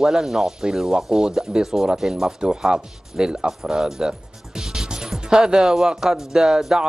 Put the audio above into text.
ولن نعطي الوقود بصورة مفتوحة للأفراد. هذا وقد دعا.